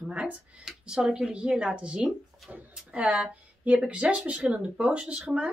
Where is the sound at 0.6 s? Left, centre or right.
Centre; by 2.6 s right.